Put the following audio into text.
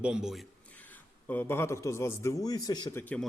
Бомбовий. Багато хто з вас здивується, що таке.